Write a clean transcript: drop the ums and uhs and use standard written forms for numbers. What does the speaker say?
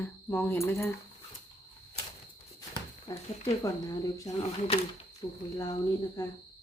มองเห็นไหมคะ capture ก่อนนะเดี๋ยวช้างเอาให้ดูสูตรหวยลาวนี่นะคะ